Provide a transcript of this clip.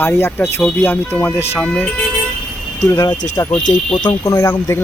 তারই একটা ছবি আমি তোমাদের সামনে তুলে ধরার চেষ্টা করছি। এই প্রথম কোনো এরকম দেখলাম।